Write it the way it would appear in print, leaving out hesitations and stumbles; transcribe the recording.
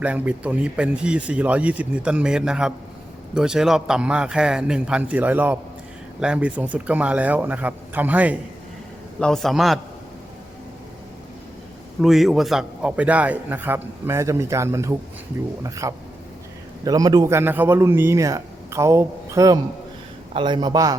แรงบิดตัวนี้เป็นที่ 420 นิวตันเมตรนะครับ โดยใช้รอบต่ำมากแค่ 1,400 รอบ แรงบิดสูงสุดก็มาแล้วนะครับทำให้ เราสามารถ ลุยอุปสรรคออกไปได้นะครับ แม้จะมีการบรรทุกอยู่นะครับ เดี๋ยวเรามาดูกันนะครับว่ารุ่นนี้เนี่ยเขาเพิ่ม อะไรมาบ้าง